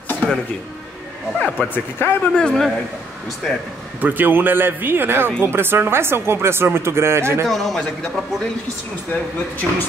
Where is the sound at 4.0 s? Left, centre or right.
Right.